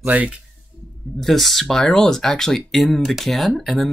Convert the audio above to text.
Like, the spiral is actually in the can, and then